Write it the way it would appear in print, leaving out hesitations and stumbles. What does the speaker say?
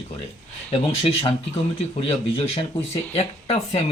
করে এবং সেই শান্তি কমিটি করিয়া বিজয় সেন কইছে একটা ফ্যামিলি।